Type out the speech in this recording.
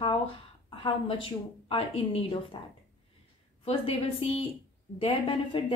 how much you are in need of that. First they will see their benefit,